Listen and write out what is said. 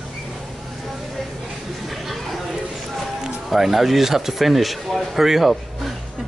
All right, now you just have to finish. Hurry up.